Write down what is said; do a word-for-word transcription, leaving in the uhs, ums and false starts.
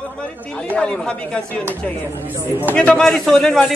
हमारी दिल्ली वाली भाभी कैसी होनी चाहिए? ये तो हमारी सोलन वाली।